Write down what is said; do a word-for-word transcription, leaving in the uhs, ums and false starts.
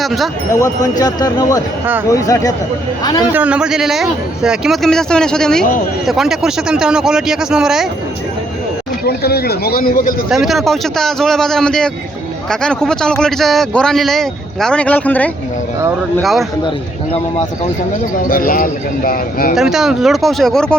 तुमचा? नव्वद पंच्याहत्तर नव्वद हा. चोवीस अठ्याहत्तर. तर मित्रांनो, नंबर दिलेला आहे. तर किंमत कमी जास्त होण्यास होते, तर कॉन्टॅक्ट करू शकता मित्रांनो. क्वालिटी एकच नंबर आहे. तर मित्रांनो, पाहू शकता, जवळ बाजारामध्ये काकाने खूपच चांगल्या क्वालिटीचं गोर आणलेलं आहे. गावरान एक लाल खंदर आहे गावर. गंगा मामा असं काऊन सांगायला? तर मित्रांनो, लोड पाहू शक गोर पाहू.